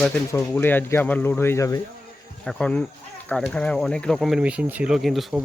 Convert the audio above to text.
পাচ্ছেন সবগুলোই আজকে আমার লোড হয়ে যাবে। এখন কারখানায় অনেক রকমের মেশিন ছিল, কিন্তু সব।